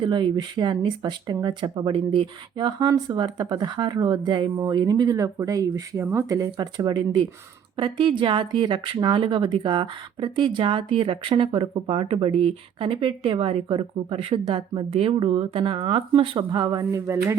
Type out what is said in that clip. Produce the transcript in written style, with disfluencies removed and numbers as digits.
ఈ విషయాన్ని స్పష్టంగా చెప్పబడింది. యోహాను సువార్త 16వ అధ్యాయము 8లో కూడా ఈ విషయము తెలియపరచబడింది. ప్రతి జాతి రక్షణ, నాలుగవదిగా ప్రతి జాతి రక్షణ కొరకు పాటుబడి కనిపెట్టే వారి కొరకు పరిశుద్ధాత్మ దేవుడు తన ఆత్మ స్వభావాన్ని వెల్లడి.